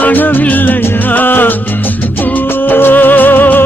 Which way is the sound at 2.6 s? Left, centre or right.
Left.